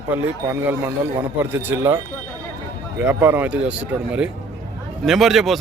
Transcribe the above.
పల్లి, పాన్గల్ మండల్, వనపర్తి జిల్లా. వ్యాపారం అయితే చేస్తుంటాడు. మరి నెంబర్ చెప్పు.